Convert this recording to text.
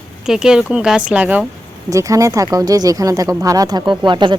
কে কে এরকম গাছ লাগাও, যেখানে থাকো, যে যেখানে থাকো, ভাড়া থাকো, কোয়ার্টারে।